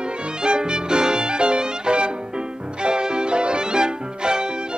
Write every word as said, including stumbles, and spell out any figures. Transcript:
(no speech)